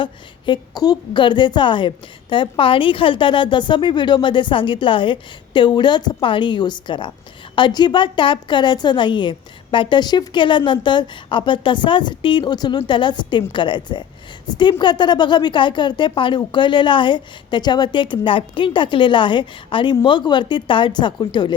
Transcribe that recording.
हे खूप गरजेचं आहे. तर पाणी घालताना जसं मी व्हिडिओमध्ये सांगितलं आहे तेवढंच पाणी यूज करा. अजिबात टॅप करायचं नाही आहे. बॅटर शिफ्ट केल्यानंतर आपण तसाच टीन उचलून त्याला स्टीम करायचं आहे. स्टीम करताना बघा मी काय करते, पाणी उकळलेलं आहे, त्याच्यावरती एक नॅपकिन टाकलेलं आहे आणि मग वरती ताट झाकून ठेवलेलं.